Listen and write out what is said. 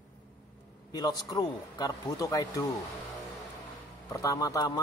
Pilot screw karbu Tokaido. Pertama-tama